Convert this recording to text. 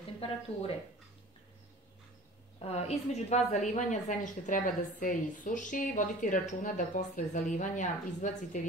Temperature. Između dva zalivanja zemljište treba da se isuši, voditi računa da posle zalivanja izbacite.